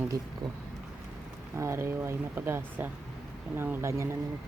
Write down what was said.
Gid ko. Ari, way na pag-asa. Kinahanglan niya na ning.